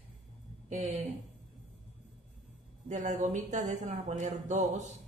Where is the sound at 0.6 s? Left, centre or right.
Right.